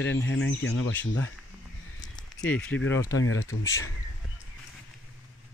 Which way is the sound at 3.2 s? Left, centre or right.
Left.